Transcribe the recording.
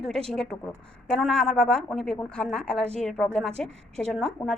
দুইটা ঝিঙ্গের টুকরো, কেননা আমার বাবা উনি বেগুন খান না, অ্যালার্জির প্রবলেম আছে, সেজন্য ওনার।